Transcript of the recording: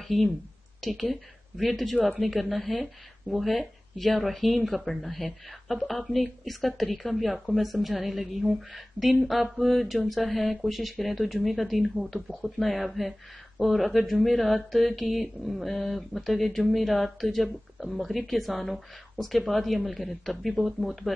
रहीम, ठीक है। विर्द जो आपने करना है वो है या रहीम का पढ़ना है। अब आपने इसका तरीका भी आपको मैं समझाने लगी हूँ। दिन आप जो सा है कोशिश करें तो जुमे का दिन हो तो बहुत नायाब है, और अगर जुमे रात की मतलब कि जुमे रात जब मगरिब के अज़ान हो उसके बाद ये अमल करें तब भी बहुत मोतबर।